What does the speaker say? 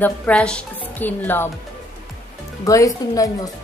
The Fresh Skin Lab. Guys, tingnan nyo.